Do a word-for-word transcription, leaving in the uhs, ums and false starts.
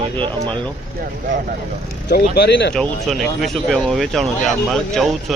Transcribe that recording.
આ માલનો. ચૌદ ભારી ને. ચૌદસો ને એકવીસ રૂપિયામાં વેચાણો છે આ માલ, ચૌદસો.